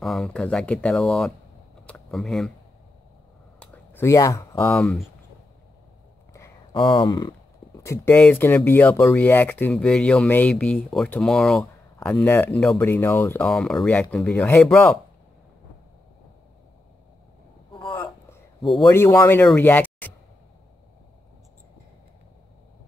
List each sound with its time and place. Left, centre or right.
0.0 s speech: centre
3.5 s speech: centre
6.3 s speech: centre
17.7 s a sound: centre
18.8 s speech: centre